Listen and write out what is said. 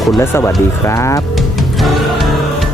คุณและสวัสดีครับ